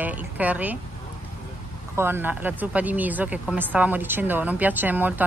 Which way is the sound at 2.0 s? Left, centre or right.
Centre.